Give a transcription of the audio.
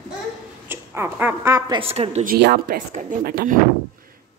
आप प्रेस कर दो जी, आप प्रेस कर दें बटन।